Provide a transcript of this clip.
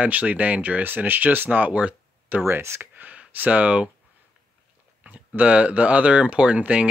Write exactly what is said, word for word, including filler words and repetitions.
Potentially dangerous, and it's just not worth the risk. So the the other important thing